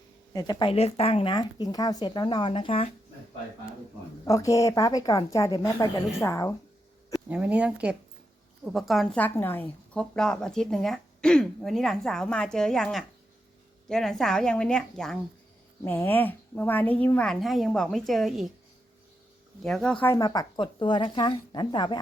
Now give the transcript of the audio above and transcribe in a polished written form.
เดี๋ยวจะไปเลือกตั้งนะ กินข้าวเสร็จแล้วนอนนะคะ ไปป้าไปก่อน โอเคป้าไปก่อนจ้าเดี๋ยวแม่ไปกับลูกสาวเดี๋ยววันนี้ต้องเก็บอุปกรณ์ซักหน่อย ครบรอบอาทิตย์หนึ่งอะ วันนี้หลานสาวมาเจอยังอะเจอหลานสาวยังวันเนี้ยยังแหมเมื่อวานนี้ยิ้มหวานให้ยังบอกไม่เจออีก เดี๋ยวก็ค่อยมาปักกดตัวนะคะหลานสาวไป